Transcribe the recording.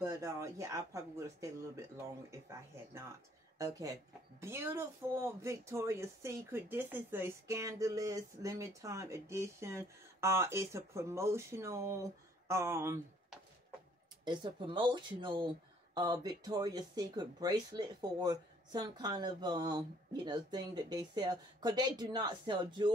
But yeah, I probably would have stayed a little bit longer if I had not. Okay, beautiful Victoria's Secret. This is a Scandalust limited time edition. It's a promotional Victoria's Secret bracelet for some kind of you know, thing that they sell, because they do not sell jewelry.